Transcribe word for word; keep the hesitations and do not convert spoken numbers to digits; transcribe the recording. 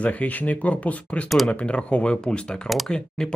Захищений корпус пристойно підраховує пульс та кроки.